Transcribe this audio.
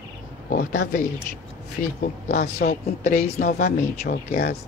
Porta verde. Fico lá só com 3 novamente, ó, que é as